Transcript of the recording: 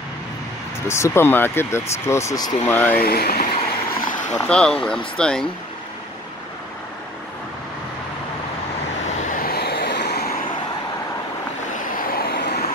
To the supermarket that's closest to my hotel where I'm staying.